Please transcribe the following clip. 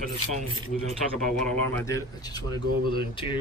The phone, we're going to talk about what alarm I did. I just want to go over the interior.